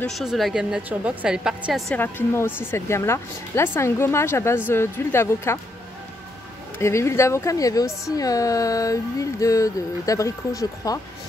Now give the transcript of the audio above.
De choses de la gamme Naturbox, elle est partie assez rapidement aussi cette gamme là. Là c'est un gommage à base d'huile d'avocat. Il y avait huile d'avocat, mais il y avait aussi l'huile d'abricot je crois.